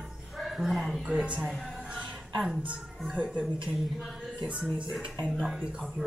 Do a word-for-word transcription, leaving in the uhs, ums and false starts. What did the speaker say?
We're gonna have a great time. And we hope that we can get some music and not be copyrighted.